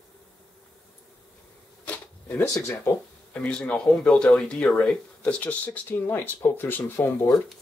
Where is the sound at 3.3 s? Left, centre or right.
Centre.